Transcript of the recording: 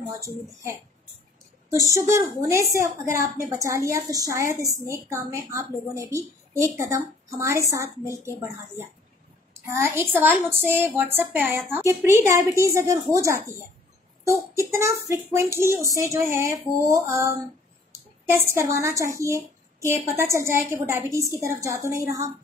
मौजूद है। तो शुगर होने से अगर आपने बचा लिया तो शायद इस नेक काम में आप लोगों ने भी एक कदम हमारे साथ मिलके बढ़ा लिया। एक सवाल मुझसे व्हाट्सएप पे आया था कि प्री डायबिटीज अगर हो जाती है तो कितना फ्रिक्वेंटली उसे जो है वो टेस्ट करवाना चाहिए कि पता चल जाए कि वो डायबिटीज की तरफ जा तो नहीं रहा।